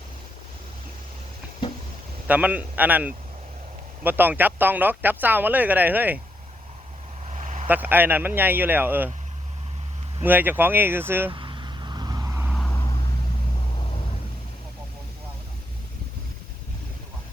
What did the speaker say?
แต่มันอันนั้น บ่ต้องจับตองดอก จับซาวมาเลยก็ได้เฮ้ย แต่ไอ้นั่นมันใหญ่อยู่แล้ว เออ เมื่อยเจ้าของเองซื่อๆ